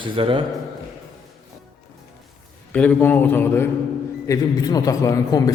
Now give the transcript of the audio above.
Sizlərə. Belə bir qonaq otağıdır. Evin bütün otaqlarının kombi.